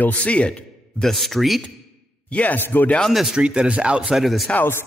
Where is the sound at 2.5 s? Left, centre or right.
Left.